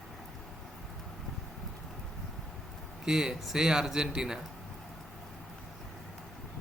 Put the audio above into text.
কে? সেই আর্জেন্টিনা।